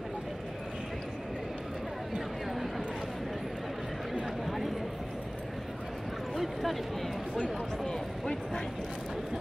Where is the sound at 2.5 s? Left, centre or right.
Centre.